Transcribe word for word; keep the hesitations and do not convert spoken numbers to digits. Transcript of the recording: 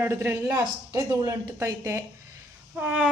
ಓಡಾಡಿದ್ರೆಲ್ಲ ಅಷ್ಟೇ ಧೂಳು ಅಂಟುತ್ತೈತೆ.